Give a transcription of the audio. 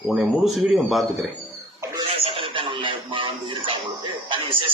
உன்னை முழுசு வீடியோ பார்த்துக்கிறேன். அப்படி ஏதாவது சட்டத்திட்டங்கள் வந்து இருக்கா உங்களுக்கு? தனி விசேஷ.